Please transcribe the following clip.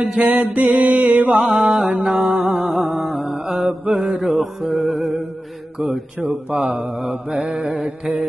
मुझे दीवाना अब रुख को छुपा बैठे।